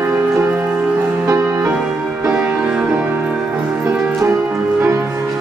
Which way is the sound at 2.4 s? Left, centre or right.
Right.